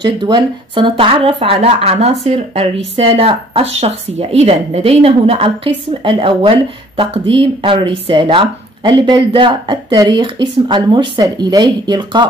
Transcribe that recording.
جدول سنتعرف على عناصر الرسالة الشخصية. إذا لدينا هنا القسم الأول تقديم الرسالة، البلدة، التاريخ، اسم المرسل إليه، إلقاء.